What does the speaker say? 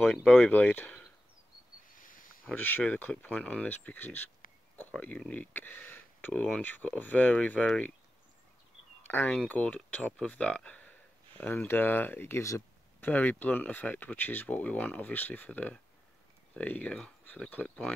Point Bowie blade. I'll just show you the clip point on this because it's quite unique to other ones. You've got a very, very angled top of that, and it gives a very blunt effect, which is what we want, obviously, for the, there you go, for the clip point.